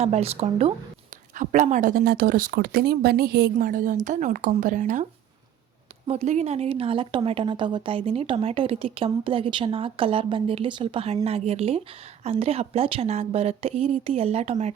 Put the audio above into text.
ಬಳಸ್ಕೊಂಡು ಹಪ್ಪಳ ಮಾಡೋದನ್ನು ತೋರಿಸ್ಕೊಡ್ತೀನಿ. ಬನ್ನಿ ಹೇಗೆ ಮಾಡೋದು ಅಂತ ನೋಡ್ಕೊಂಬರೋಣ. ಮೊದಲಿಗೆ ನಾನಿಲ್ಲಿ 4 ಟೊಮೆಟೊನ ತಗೋತಾ ಇದ್ದೀನಿ. ಟೊಮೆಟೊ ಈ ರೀತಿ ಕೆಂಪದಾಗಿ ಚೆನ್ನಾಗಿ ಕಲರ್ ಬಂದಿರಲಿ, ಸ್ವಲ್ಪ ಹಣ್ಣಾಗಿರಲಿ, ಅಂದರೆ ಹಪ್ಪಳ ಚೆನ್ನಾಗಿ ಬರುತ್ತೆ. ಈ ರೀತಿ ಎಲ್ಲ ಟೊಮೆಟೊ.